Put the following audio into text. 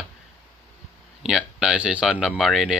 Ja, tai siis Sanna Marinia.